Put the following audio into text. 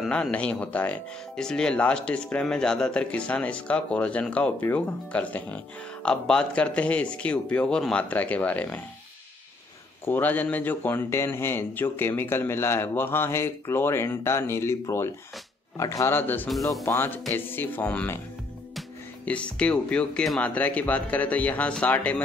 करना नहीं होता है, इसलिए लास्ट स्प्रे में ज़्यादातर किसान इसका कोराजन का उपयोग करते हैं। अब बात करते हैं इसकी उपयोग और मात्रा के बारे में। कोराजन में जो कंटेंट है, जो केमिकल मिला है, वह है क्लोरेंटानिलीप्रोल 18.5 SC form में। इसके उपयोग के मात्रा की बात करें तो यहाँ 60 ml।